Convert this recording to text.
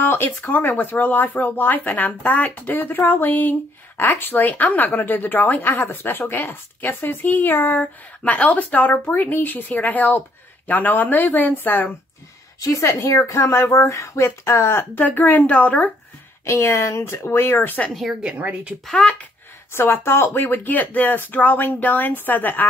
It's Carmen with Real Life, Real Wife, and I'm back to do the drawing. Actually, I'm not going to do the drawing. I have a special guest. Guess who's here? My eldest daughter, Brittany. She's here to help. Y'all know I'm moving, so she's sitting here, come over with the granddaughter, and we are sitting here getting ready to pack. So I thought we would get this drawing done so that I